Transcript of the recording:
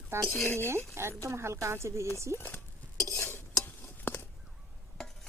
তাঁতিয়ে নিয়ে একদম হালকা আঁচে ভেজেছি।